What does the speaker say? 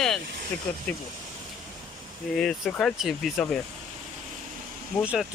Tego typu. Słuchajcie, widzowie. Muszę.